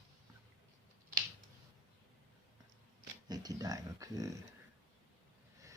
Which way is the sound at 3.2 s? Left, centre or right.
Centre.